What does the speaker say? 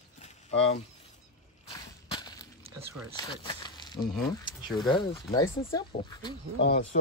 That's where it sits. Mm-hmm. Sure does. Nice and simple.